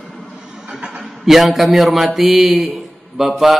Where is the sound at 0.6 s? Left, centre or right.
Centre.